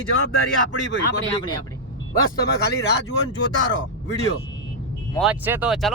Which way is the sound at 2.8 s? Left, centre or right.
Left.